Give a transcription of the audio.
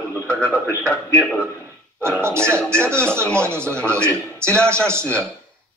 S'ka se shkak tjetër. Po pse do ju sulmojnë zoti Ndoci? Cila është arsyeja?